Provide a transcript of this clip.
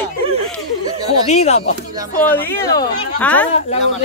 Jodida, pa. Jodido. ¿Ah?